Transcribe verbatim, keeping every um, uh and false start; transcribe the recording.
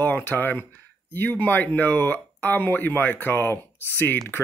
Long time, you might know I'm what you might call seed crazy.